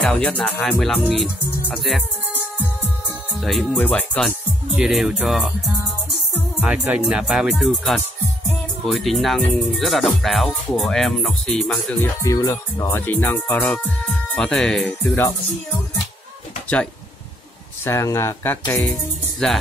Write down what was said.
Cao nhất là 25.000 Hz, sở hữu 17 cần, chia đều cho hai kênh là 34 cần. Với tính năng rất là độc đáo của em nọc xì mang thương hiệu Pioneer, đó chính năng Power, có thể tự động chạy sang các cái giả.